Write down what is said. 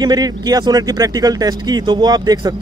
मेरी किया सोनेट की प्रैक्टिकल टेस्ट की, तो वो आप देख सकते।